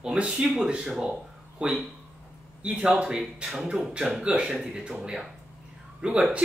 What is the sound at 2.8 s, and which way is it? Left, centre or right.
Speech, centre.